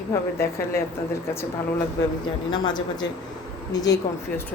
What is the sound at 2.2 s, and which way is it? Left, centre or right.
Speech, centre.